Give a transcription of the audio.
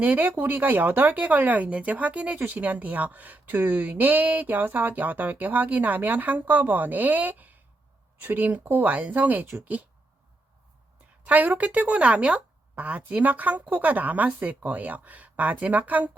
바늘에 고리가 8개 걸려 있는지 확인해 주시면 돼요. 둘, 넷, 여섯, 8개 확인하면 한꺼번에 줄임코 완성해 주기. 자, 이렇게 뜨고 나면 마지막 한 코가 남았을 거예요. 마지막 한